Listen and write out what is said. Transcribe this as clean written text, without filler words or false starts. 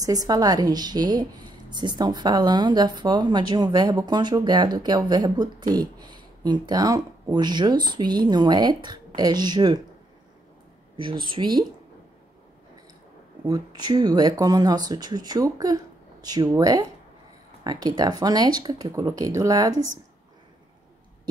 Vocês falarem G, vocês estão falando a forma de um verbo conjugado, que é o verbo ter. Então, o je suis no être é je. Je suis. O tu é como o nosso tchutchuca, tu es. Aqui tá a fonética, que eu coloquei do lado.